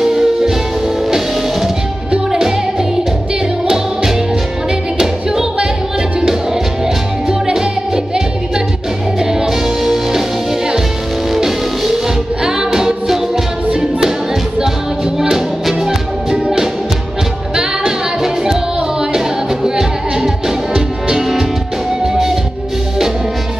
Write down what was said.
You could have had me, didn't want me, wanted to get your way, wanted to hold me. You could have had me, baby, but you didn't want me. Yeah. I've gone so long since I last saw you. My life is void of regret.